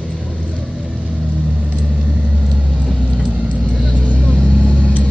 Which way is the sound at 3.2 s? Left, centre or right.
Right.